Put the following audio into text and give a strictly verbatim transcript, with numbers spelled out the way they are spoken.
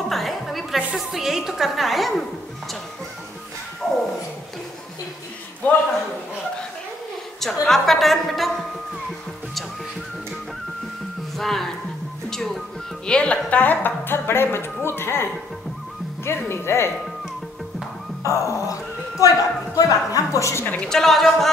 होता है, अभी प्रैक्टिस तो यही तो करना है हम। चलो बॉल कहाँ गई, बॉल कहाँ गई? चलो आपका टर्न बेटा। चलो वन टू। ये लगता है पत्थर बड़े मजबूत हैं, गिर नहीं रहे। ओह, कोई बात नहीं, कोई बात नहीं, हम कोशिश करेंगे। चलो आ जाओ।